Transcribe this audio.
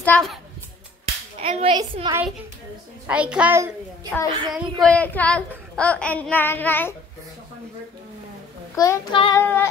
Stop. And where's my cousin, Kuya Carlo and Nanay? Kuya Carlo.